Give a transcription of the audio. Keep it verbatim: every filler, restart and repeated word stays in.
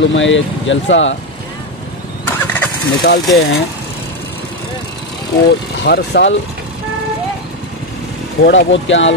में एक जलसा निकालते हैं। वो हर साल थोड़ा बहुत क्या।